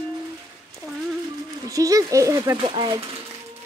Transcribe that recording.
She just ate her purple egg.